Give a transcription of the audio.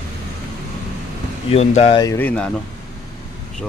Hyundai Rina, no? So